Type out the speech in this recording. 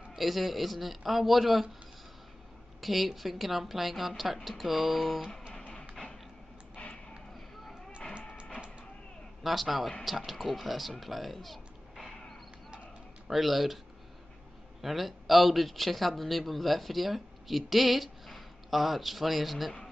Is it? Isn't it? Oh, what do I keep thinking I'm playing on tactical? That's not how a tactical person plays. Reload. Ready? Oh, did you check out the Noob and Vet video? You did? Oh, it's funny, isn't it?